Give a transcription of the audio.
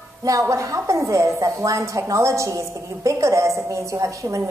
Now, what happens is that when technology is ubiquitous, it means you have human.